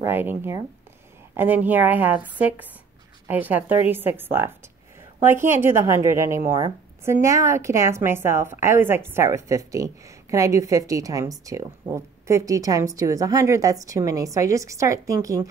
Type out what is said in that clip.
Writing here. And then here I have 6. I just have 36 left. Well, I can't do the 100 anymore. So now I can ask myself, I always like to start with 50. Can I do 50 times 2? Well, 50 times 2 is 100. That's too many. So I just start thinking,